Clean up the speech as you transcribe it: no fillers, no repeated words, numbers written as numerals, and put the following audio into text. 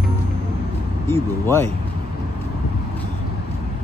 Either way.